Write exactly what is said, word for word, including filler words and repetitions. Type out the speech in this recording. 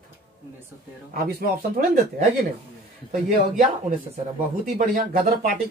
उन्नीस सौ तेरह। आप इसमें ऑप्शन थोड़े देते हैं कि नहीं? तो ये हो गया उन्नीस सौ तेरह। बहुत ही बढ़िया। गदर पार्टी।